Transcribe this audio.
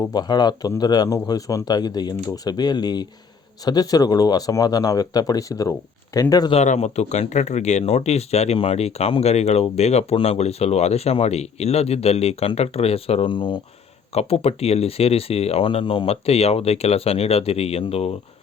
ಬಹಳ ತೊಂದರೆ ಅನುಭವಿಸುವಂತಾಗಿದೆ ಎಂದು ಸಭೆಯಲ್ಲಿ ಸದಸ್ಯರುಗಳು ಅಸಮಾಧಾನ ವ್ಯಕ್ತಪಡಿಸಿದರು. ಟೆಂಡರ್ದಾರ ಮತ್ತು ಕಾಂಟ್ರಾಕ್ಟರ್ಗೆ ನೋಟಿಸ್ ಜಾರಿ ಮಾಡಿ ಕಾಮಗಾರಿಗಳು ಬೇಗ ಪೂರ್ಣಗೊಳಿಸಲು ಆದೇಶ ಮಾಡಿ, ಇಲ್ಲದಿದ್ದಲ್ಲಿ ಕಾಂಟ್ರಾಕ್ಟರ್ ಹೆಸರನ್ನು ಕಪ್ಪುಪಟ್ಟಿಯಲ್ಲಿ ಸೇರಿಸಿ ಅವನನ್ನು ಮತ್ತೆ ಯಾವುದೇ ಕೆಲಸ ನೀಡದಿರಿ ಎಂದು.